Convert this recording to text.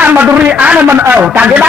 Maduri ana man aw. Tàgge.